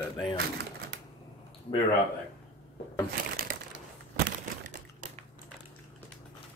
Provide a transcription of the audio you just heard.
That damn. Be right back.